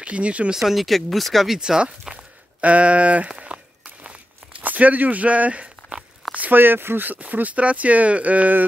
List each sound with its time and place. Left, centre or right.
0.0 s speech: right
0.5 s speech: centre
1.6 s speech: centre
3.3 s a sound: centre
6.3 s speech: right
6.6 s speech: right